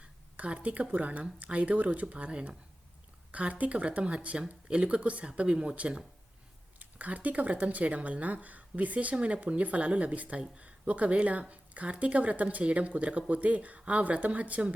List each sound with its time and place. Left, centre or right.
0.0 s speech: right